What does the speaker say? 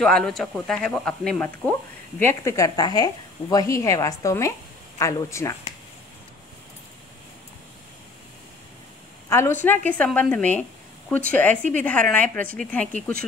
जो आलोचक होता है वो अपने मत को व्यक्त करता है, वही है वास्तव में आलोचना। आलोचना के संबंध में कुछ ऐसी भी धारणाएं प्रचलित हैं कि कुछ